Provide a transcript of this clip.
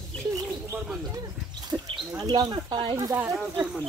A long time that.